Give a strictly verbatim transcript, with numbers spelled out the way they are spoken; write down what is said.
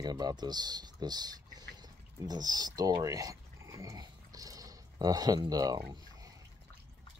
About this this this story, and um.